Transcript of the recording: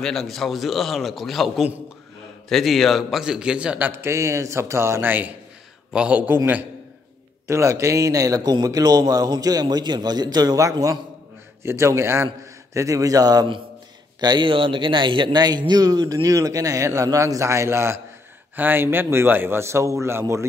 Bên đằng sau giữa hơn là có cái hậu cung. Thế thì bác dự kiến sẽ đặt cái sập thờ này vào hậu cung này. Tức là cái này là cùng với cái lô mà hôm trước em mới chuyển vào Diễn Châu cho bác đúng không? Diễn Châu Nghệ An. Thế thì bây giờ cái này hiện nay như là cái này là nó đang dài là 2m17 và sâu là 1.